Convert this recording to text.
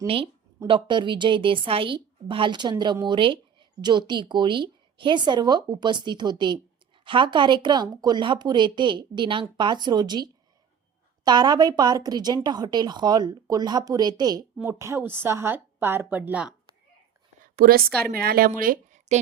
Doctor विजय देसाई, भालचंद्र मोरे, ज्योती कोळी हे सर्व उपस्थित होते. हा कार्यक्रम कोल्हापूर येथे दिनांक 5 रोजी Tarabai park, Regent hotel hall, Kolhapur येथे मोठ्या उत्साहात पार पडला. पुरस्कार मिळाल्यामुळे.